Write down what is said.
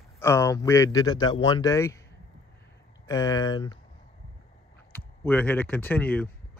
We did it that one day, and we're here to continue.